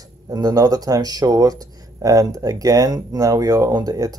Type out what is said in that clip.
and another time short, and again now we are on the